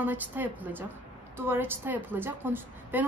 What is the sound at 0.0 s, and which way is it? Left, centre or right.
A woman's voice, centre.